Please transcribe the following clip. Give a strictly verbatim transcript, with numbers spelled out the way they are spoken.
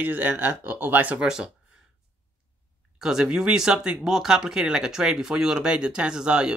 And uh, or vice versa. Because if you read something more complicated like a trade before you go to bed, the chances are you.